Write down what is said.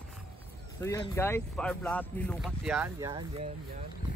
So yan guys, farm lahat ni Lucas yan. Yan, yan, yan.